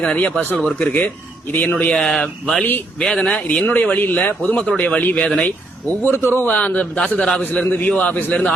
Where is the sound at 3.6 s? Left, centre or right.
Left.